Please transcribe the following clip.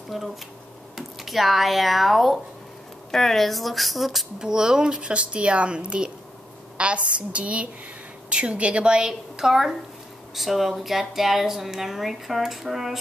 Little guy out. There it is. Looks blue. It's just the SD 2 gigabyte card. So we got that as a memory card for us.